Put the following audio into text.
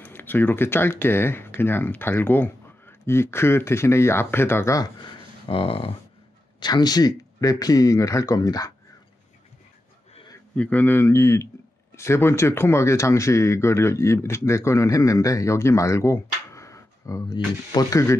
그래서 이렇게 짧게 그냥 달고 그 대신에 이 앞에다가 장식 wrapping을 할 겁니다. 이거는 이 세 번째 토막의 장식을 내 거는 했는데 여기 말고 이 버트.